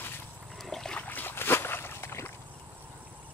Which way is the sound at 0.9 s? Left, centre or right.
Left.